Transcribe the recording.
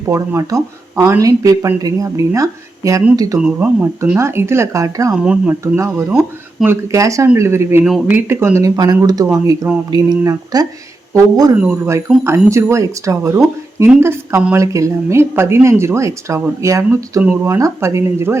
போட மாட்டோம். ஆன்லைன் பே பண்ணுறீங்க அப்படின்னா 290 ரூபா மட்டும்தான். இதில் காட்டுற அமௌண்ட் மட்டும்தான் வரும். உங்களுக்கு cash on delivery வேணும், வீட்டுக்கு வந்து பணம் கொடுத்து வாங்கிக்கிறோம் அப்படின்னீங்கன்னா கூட ஒவ்வொரு 100 ரூபாய்க்கும் 5 ரூபா எக்ஸ்ட்ரா வரும். இந்த கம்மலுக்கு எல்லாமே 15 ரூபா எக்ஸ்ட்ரா வரும். 290 ரூபானா 15 ரூபா.